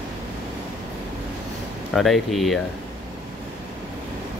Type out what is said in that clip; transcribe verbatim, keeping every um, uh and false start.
Ở đây thì.